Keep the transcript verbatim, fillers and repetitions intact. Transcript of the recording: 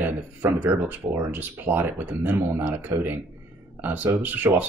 From the Variable Explorer and just plot it with a minimal amount of coding. Uh, so let's show off.